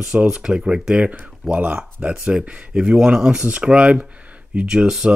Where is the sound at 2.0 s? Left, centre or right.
Centre.